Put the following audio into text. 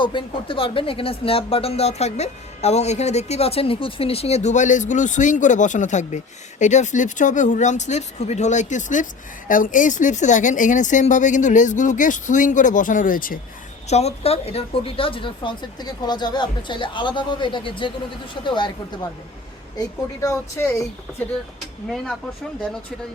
Open করতে পারবেন, এখানে স্ন্যাপ বাটন দেওয়া থাকবে এবং এখানে দেখতেই পাচ্ছেন নিখুঁত ফিনিশিংয়ে দুবাই লেসগুলো সুইং করে বসানো থাকবে। এটার স্লিপসটা হবে হুররাম স্লিপস, খুবই ঢোলা একটি স্লিপস এবং এই স্লিপসে দেখেন এখানে সেমভাবে কিন্তু লেসগুলোকে সুইং করে বসানো রয়েছে। চমৎকার। এটার কোটিটা যেটা ফ্রন্ট সাইড থেকে খোলা যাবে, আপনি চাইলে আলাদাভাবে এটাকে যে কোনো কিছুর সাথে ওয়্যার করতে পারবেন। এই কোটিটা হচ্ছে এই সেটের মেইন আকর্ষণ। দেন হচ্ছে এটা।